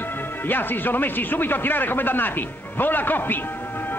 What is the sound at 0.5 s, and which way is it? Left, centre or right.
A man's voice, left.